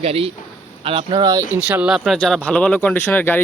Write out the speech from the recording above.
গাড়ি। আর আপনারা ইনশাল্লাহ আপনারা যারা ভালো ভালো কন্ডিশনের গাড়ি।